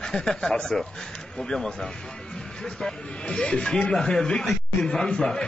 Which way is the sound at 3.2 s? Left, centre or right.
Left.